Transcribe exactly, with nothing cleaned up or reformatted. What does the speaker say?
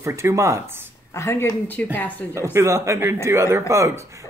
For two months. a hundred and two passengers. With a hundred and two other folks.